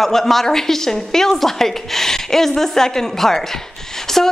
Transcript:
What moderation feels like is the second part. So